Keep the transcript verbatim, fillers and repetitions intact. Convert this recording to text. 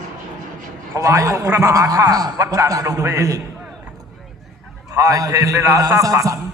ถวายองค์พระมหาธาตุวัดจากอุดมเวท ค่ายเทพเวลาสร้างสรรค์